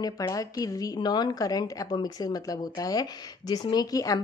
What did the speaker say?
हमने पढ़ा कि non current apomixis मतलब होता है जिसमें कि